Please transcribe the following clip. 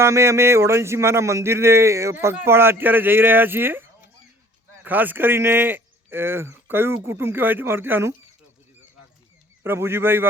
અમે ઓળંશીમાના મંદિરને પગપાળા અત્યારે જઈ રહ્યા છીએ. ખાસ કરીને કયું કુટુંબ કહેવાય તમારું ત્યાંનું? પ્રભુજીભાઈ.